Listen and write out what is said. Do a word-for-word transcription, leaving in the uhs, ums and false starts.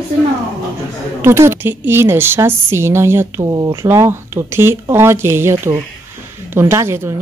Tụ thứ thì y nữa sát xì nó do tụ lo tụ thi o gì do tụ tụ ra gì tụ.